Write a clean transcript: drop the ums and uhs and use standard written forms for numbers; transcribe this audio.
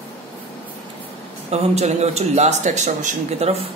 अब हम चलेंगे बच्चों last extra question की तरफ।